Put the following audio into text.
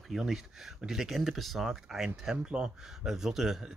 Hier nicht. Und die Legende besagt, ein Templer würde